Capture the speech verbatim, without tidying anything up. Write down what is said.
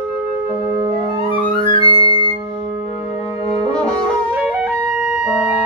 (no speech)